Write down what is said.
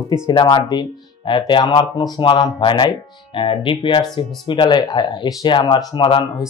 ভর্তি ছিলাম 8 দিন, তে আমার কোনো সমাধান হয় নাই। ডিপিআরসি হসপিটালে এসে আমার সমাধান হয়েছে।